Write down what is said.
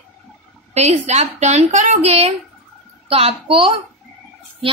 Page आप turn करोगे तो आपको।